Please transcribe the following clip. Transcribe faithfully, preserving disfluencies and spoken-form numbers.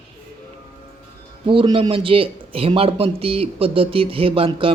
पूर्ण म्हणजे हेमाडपंथी पद्धतीत हे बांधकाम.